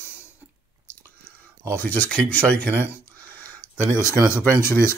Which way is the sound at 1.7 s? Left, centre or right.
Centre.